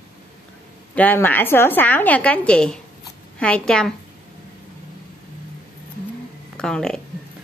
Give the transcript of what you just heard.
Rồi mã số 6 nha các anh chị, 200. Còn đẹp.